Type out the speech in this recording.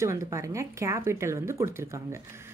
வந்து பாருங்கள், கேபிட்டல் வந்து கொடுத்துருக்காங்க.